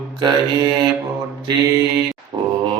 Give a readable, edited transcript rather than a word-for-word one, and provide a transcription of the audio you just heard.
துர்க்கையே போற்றி. ஓம்.